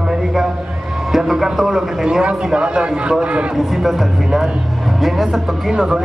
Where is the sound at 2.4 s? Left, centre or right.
Right.